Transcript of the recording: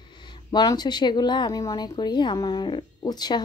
বরঞ্চ সেগুলো আমি মনে করি আমার উৎসাহ।